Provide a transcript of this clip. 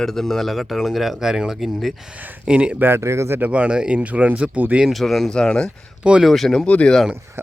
എടുത്തിട്ടുണ്ട്. നല്ല കട്ടകളും കാര്യങ്ങളൊക്കെ ഉണ്ട്. ഇനി ബാറ്ററിയൊക്കെ സെറ്റപ്പാണ്. ഇൻഷുറൻസ് പുതിയ ഇൻഷുറൻസാണ്. പൊല്യൂഷനും പുതിയതാണ്.